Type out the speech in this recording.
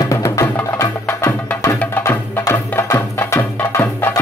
(no speech)